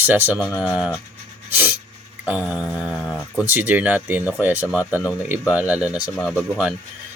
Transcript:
Isa sa mga consider natin o kaya sa mga tanong ng iba, lalo na sa mga baguhan.